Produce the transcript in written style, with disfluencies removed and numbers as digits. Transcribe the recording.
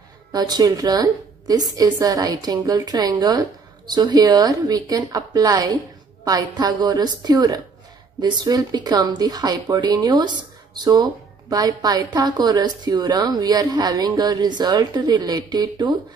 Now children, this is a right angle triangle. So here we can apply Pythagoras theorem. This will become the hypotenuse. So by Pythagoras theorem, we are having a result related to